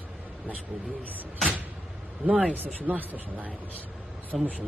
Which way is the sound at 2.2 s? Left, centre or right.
Right.